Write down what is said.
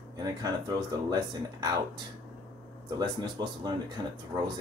And it kind of throws the lesson out. The lesson they're supposed to learn, it kind of throws